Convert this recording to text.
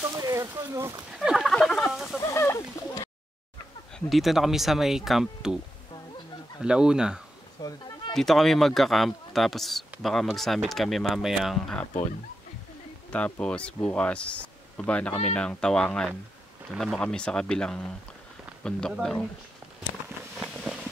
Dito na kami sa may Camp 2. Alauna. Dito kami magka-camp, tapos baka mag-summit kami mamayang hapon. Tapos bukas, baba na kami ng Tawangan. Doon naman kami sa kabilang bundok daw.